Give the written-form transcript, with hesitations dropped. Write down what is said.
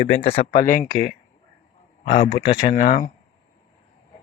Ibenta sa palengke, aabot na siya ng